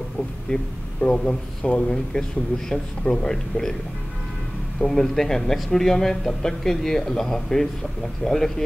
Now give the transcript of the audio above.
उसकी problem solving के solutions provide करेगा। तो मिलते हैं नेक्स्ट वीडियो में, तब तक के लिए अल्लाह हाफिज़, अपना ख्याल रखिए।